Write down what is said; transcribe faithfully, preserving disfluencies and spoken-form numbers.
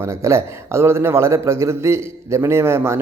അല്ലേ? അതുപോലെ തന്നെ വളരെ പ്രകൃതി രമണീയമായ.